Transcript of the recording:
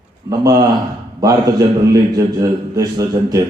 ನಮ್ಮ ಭಾರತ ಜನರಲ್ಲಿ, ದೇಶದ ಜನತೆಯಲ್ಲಿ.